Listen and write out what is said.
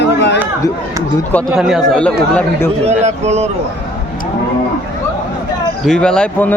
দুধ কতখানি আছে? ওগুলা ভিডিও। 15। দুই বেলায় 15।